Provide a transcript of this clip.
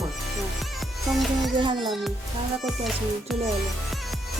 হ্যাঁ, সঙ্গে সঙ্গে যে হাংলামি হামলা করতে আসেনি, চলে এলো।